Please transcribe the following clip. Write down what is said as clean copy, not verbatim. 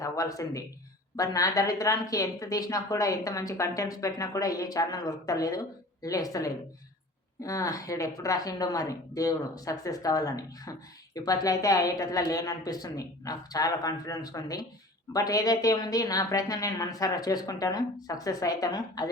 అవ్వాల్సిందే. బట్ నా దరిద్రానికి ఎంత తీసినా కూడా, ఎంత మంచి కంటెంట్స్ పెట్టినా కూడా ఏ ఛానల్ దొరుకుతలేదు, లేస్తలేదు. ఈడు ఎప్పుడు రాసిండో మరి దేవుడు సక్సెస్ కావాలని. ఇప్పట్లో అయితే అయ్యేటట్లా లేననిపిస్తుంది నాకు, చాలా కాన్ఫిడెన్స్ ఉంది. బట్ ఏదైతే ఏముంది, నా ప్రయత్నం నేను మనసారా చేసుకుంటాను, సక్సెస్ అవుతాను. అదే.